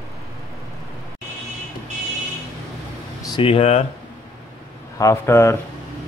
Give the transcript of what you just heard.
See here, after